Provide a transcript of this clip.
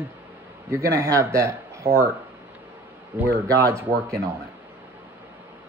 You're going to have that heart where God's working on it.